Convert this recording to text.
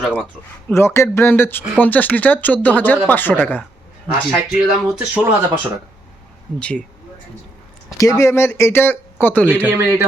টাকা মাত্র। রকেট ব্র্যান্ডের 50 লিটার 14,500 টাকা। আর 60 লিটার দাম হচ্ছে 16,500 টাকা। জি। কেবিএম এর এটা কত লিটার? কেবিএম এর এটা।